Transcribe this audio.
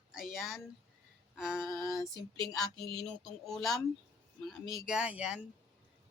Ayan. Simpleng aking linutong ulam, mga amiga, ayan.